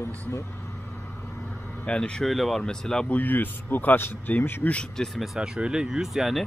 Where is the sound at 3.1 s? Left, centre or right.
Left.